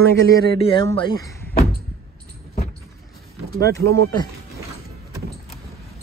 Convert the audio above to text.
के लिए रेडी है हम भाई, बैठ लो मोटे।